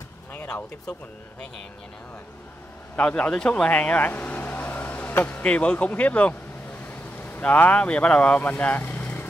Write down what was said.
Mấy cái đầu tiếp xúc mình phải hàng vậy nè các bạn. Đầu tiếp xúc mà hàng nha các bạn. Cực kỳ bự khủng khiếp luôn. Đó, bây giờ bắt đầu mình.